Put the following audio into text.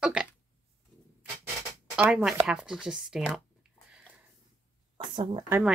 Okay. I might have to just stamp some.